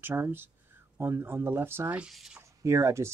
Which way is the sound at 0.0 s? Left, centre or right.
Right.